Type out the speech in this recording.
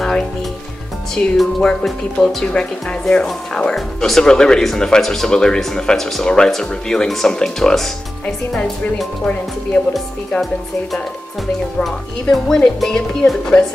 Allowing me to work with people to recognize their own power. So civil liberties and the fights for civil liberties and the fights for civil rights are revealing something to us. I've seen that it's really important to be able to speak up and say that something is wrong. Even when it may appear the press